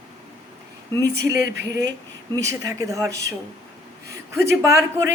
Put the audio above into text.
মিছিলের ভিড়ে মিশে থাকে ধর্ষক, খুঁজে বার করে।